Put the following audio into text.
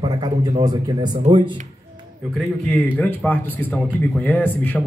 Para cada um de nós aqui nessa noite. Eu creio que grande parte dos que estão aqui me conhecem, me chamam.